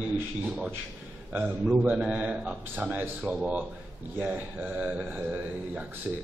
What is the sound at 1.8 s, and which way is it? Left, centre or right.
A man's voice, centre.